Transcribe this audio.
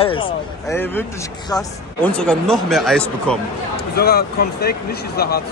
Eis. Ey, wirklich krass. Und sogar noch mehr Eis bekommen. Sogar Cornflake, nicht dieser harte.